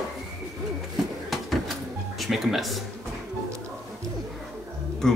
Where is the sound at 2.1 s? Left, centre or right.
Centre.